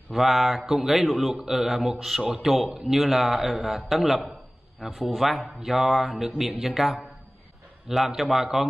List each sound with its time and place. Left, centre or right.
0.1 s a man's voice: centre